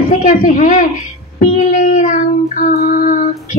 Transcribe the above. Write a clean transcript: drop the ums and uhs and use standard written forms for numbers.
कैसे कैसे है? पीले रंग का।